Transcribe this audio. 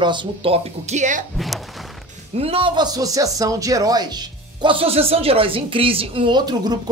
Próximo tópico, que é Nova Associação de Heróis. Com a Associação de Heróis em crise, um outro grupo